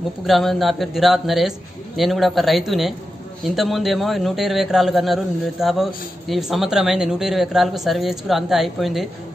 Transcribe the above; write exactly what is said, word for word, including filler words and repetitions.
ముప్పు గ్రామం. నా పేరు దిరావత్ నరేష్. నేను కూడా ఒక రైతునే. ఇంతకుముందు ఏమో నూట ఇరవై ఎకరాలు కన్నారు. దాదాపు ఈ సంవత్సరం అయింది నూట ఇరవై ఎకరాలకు సర్వే చేసుకుని అంతా అయిపోయింది.